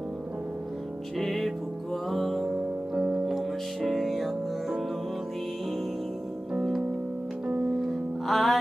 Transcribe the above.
只不过我们需要很努力。爱。